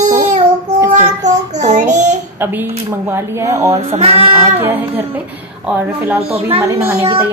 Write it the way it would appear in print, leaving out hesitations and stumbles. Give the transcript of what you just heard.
तो अभी मंगवा लिया है और सामान आ गया है घर पे। और फिलहाल तो अभी हमारे नहाने की तैयारी।